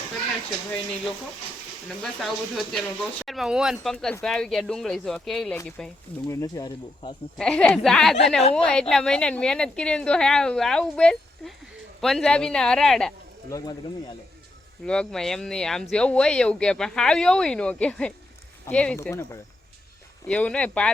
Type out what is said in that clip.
કરી નાખશે ભાઈ ની લોકો. અને બસ આવું બધું અત્યારમાં ગૌશાળામાં હું અને પંકજભાઈ આવી ગયા ડુંગળી જોવા. કેવી લાગી ભાઈ? ડુંગળી નથી હારી, બહુ ખાસ નથી. અરે જા તને, હું એટલા મહિના મહેનત કરીને તો આવું બેન પંજાબીના હરાડા. વ્લોગમાં તો ગમે હાલે. વ્લોગમાં એમ નહીં, આમ જેવું હોય એવું કે, પણ હાવ એવું ન કહેવાય. કેવી છે? કોને પડે? એવું નહીં. પાર.